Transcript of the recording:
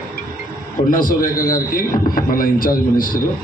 కొండా సురేఖ గారికి, మన incharge minister.